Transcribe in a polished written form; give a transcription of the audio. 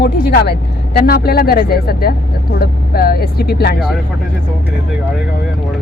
मोठी जी गाव आहेत त्यांना आपल्याला गरज आहे सध्या थोडं STP प्लांटची. आळेफाट्याचे चौकी येते, आळेगाव आणि.